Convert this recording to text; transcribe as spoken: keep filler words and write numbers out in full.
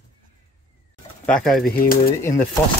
Back over here, we're in the Foster.